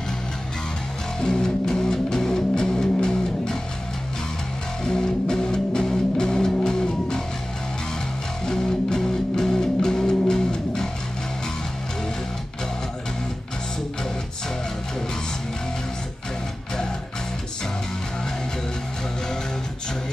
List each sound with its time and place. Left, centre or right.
1.2 s music: centre
4.8 s music: centre
8.5 s music: centre